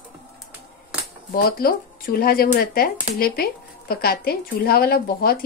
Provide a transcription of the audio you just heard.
बहुत लोग चूल्हा जब रहता है चूल्हे पे पकाते हैं, चूल्हा वाला बहुत।